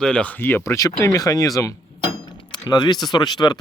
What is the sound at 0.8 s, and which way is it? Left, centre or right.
Speech, left.